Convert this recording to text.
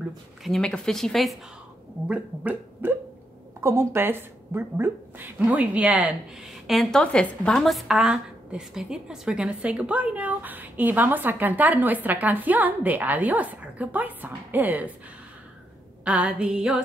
Can you make a fishy face? Como un pez. Muy bien. Entonces, vamos a despedirnos. We're going to say goodbye now. Y vamos a cantar nuestra canción de adiós. Our goodbye song is Adiós.